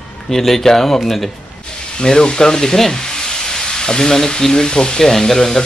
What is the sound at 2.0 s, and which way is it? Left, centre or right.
Speech, left.